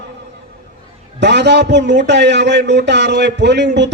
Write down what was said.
దాదాపు 150-160 polling booth.